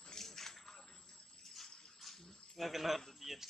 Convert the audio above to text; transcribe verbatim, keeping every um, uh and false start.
មកកណត់ទៅទៀត។